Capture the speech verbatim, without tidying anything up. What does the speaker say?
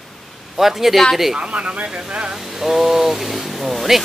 Oh, artinya dia gede. Sama namanya kayak saya. Oh, gini. Oh, nih.